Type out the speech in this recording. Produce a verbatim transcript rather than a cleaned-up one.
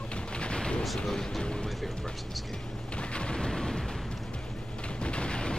Little civilians are one of my favorite parts of this game.